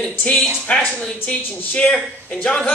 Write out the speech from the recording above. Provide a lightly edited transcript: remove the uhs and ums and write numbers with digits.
To teach, passionately teach and share. And John